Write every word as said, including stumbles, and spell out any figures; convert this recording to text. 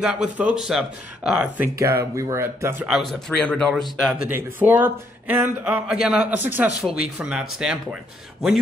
That with folks. Uh, I think uh, we were at, uh, I was at three hundred dollars uh, the day before, and uh, again, a, a successful week from that standpoint. When you